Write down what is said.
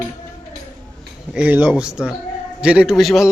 এই হলো অবস্থা। যেটা একটু বেশি ভালো।